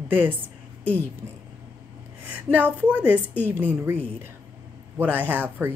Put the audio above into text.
This evening. Now, for this evening read, what I have for